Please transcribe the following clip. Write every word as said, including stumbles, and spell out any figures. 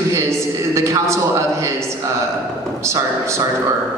His, the counsel of his uh, sar, sar, or